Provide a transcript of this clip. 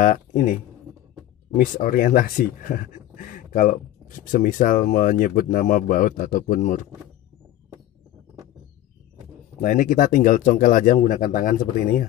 Ini misorientasi kalau semisal menyebut nama baut ataupun mur. Nah, ini kita tinggal congkel aja menggunakan tangan seperti ini.